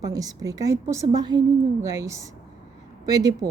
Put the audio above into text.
Pang-spray. Kahit po sa bahay ninyo, guys. Pwede po.